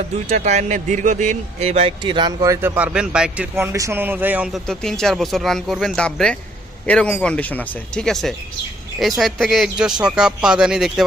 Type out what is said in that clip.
দুইটা টায়ার নিয়ে দীর্ঘদিন এই বাইকটি রান করাইতে পারবেন। বাইকটির কন্ডিশন অনুযায়ী অন্তত 3-4 বছর রান করবেন দাবড়ে, এরকম কন্ডিশন আছে, ঠিক আছে। এই সাইড থেকে একজোড় সকাপ পাদানি দেখতে।